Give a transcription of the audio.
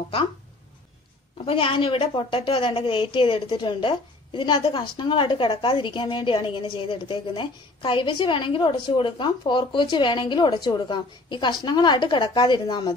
നോക്കാം. അപ്പോൾ ഞാനിവിടെ പൊട്ടറ്റോ അതേണ്ട ഗ്രേറ്റ് ചെയ്തെടുത്തിട്ടുണ്ട്. ഇതിനകത്ത് കഷ്ണങ്ങളായിട്ട് കിടക്കാതിരിക്കാൻ വേണ്ടിയാണ് ഇങ്ങനെ ചെയ്തെടുത്തേക്കുന്നത്. കൈവച്ച് വേണമെങ്കിൽ ഉടച്ചു കൊടുക്കാം, ഫോർക്ക് വെച്ച് വേണമെങ്കിലും ഉടച്ചു കൊടുക്കാം. ഈ കഷ്ണങ്ങളായിട്ട് കിടക്കാതിരുന്നാൽ മതി.